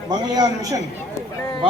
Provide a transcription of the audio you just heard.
Mangalyaan mission.